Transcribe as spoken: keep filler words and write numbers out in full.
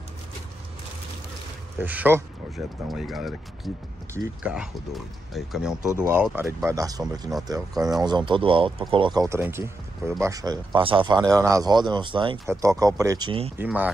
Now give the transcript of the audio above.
Fechou? Olha o jetão aí, galera. Que, que carro doido. Aí, caminhão todo alto. Parei debaixo da sombra aqui no hotel. Caminhãozão todo alto pra colocar o trem aqui. Depois eu baixo aí. Passar a franela nas rodas, nos tanques. Retocar o pretinho e marcha.